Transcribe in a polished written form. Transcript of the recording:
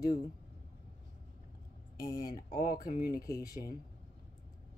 Do in all communication.